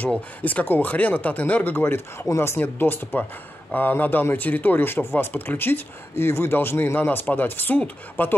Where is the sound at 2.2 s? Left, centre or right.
Left.